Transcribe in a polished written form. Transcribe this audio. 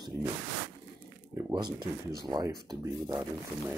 He knew. It wasn't in his life to be without information.